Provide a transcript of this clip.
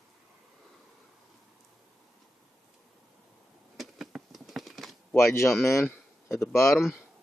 White Jumpman at the bottom.